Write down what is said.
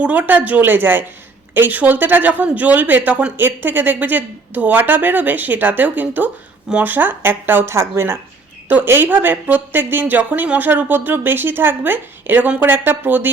পুরোটা জ্বলে যায়। এই সলতেটা যখন জ্বলবে তখন এর থেকে দেখবে যে ধোঁয়াটা বেরোবে, সেটাতেও কিন্তু মশা একটাও থাকবে না। তো এইভাবে প্রত্যেক দিন যখনই মশার উপদ্রব বেশি থাকবে এরকম করে একটা প্রদীপ।